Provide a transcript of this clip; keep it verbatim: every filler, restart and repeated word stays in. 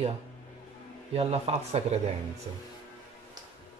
E alla falsa credenza.